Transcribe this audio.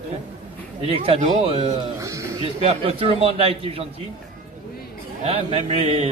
Et les cadeaux, j'espère que tout le monde a été gentil. Hein, même les.